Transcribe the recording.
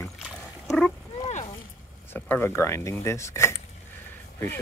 Is that part of a grinding disc? Pretty sure.